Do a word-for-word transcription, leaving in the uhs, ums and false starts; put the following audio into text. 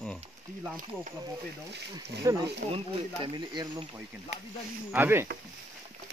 Si lampu ok la bope do. Mun family heirloom poi ken. Abe.